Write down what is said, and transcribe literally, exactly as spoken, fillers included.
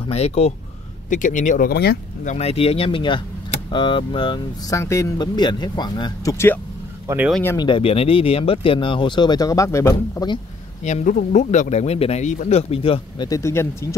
Máy eco tiết kiệm nhiên liệu rồi các bác nhé. Dòng này thì anh em mình uh, uh, sang tên bấm biển hết khoảng uh, chục triệu. Còn nếu anh em mình để biển này đi thì em bớt tiền uh, hồ sơ về cho các bác về bấm các bác nhé. Anh em đút đút được để nguyên biển này đi vẫn được bình thường, về tên tư nhân chính chủ.